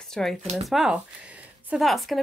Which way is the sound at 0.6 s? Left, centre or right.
Centre.